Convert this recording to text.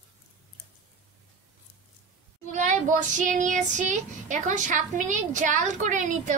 চুলায় বসিয়ে নিয়েছি, এখন 7 মিনিট জাল করে নিতে।